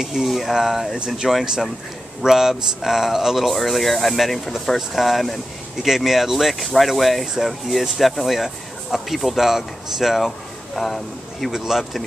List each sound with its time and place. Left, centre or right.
0.0 s speech: centre
11.5 s speech: centre